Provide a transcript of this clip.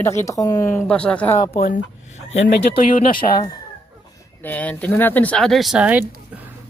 Nakita kong basa kahapon. Yan, medyo tuyo na siya. Then, tingnan natin sa other side.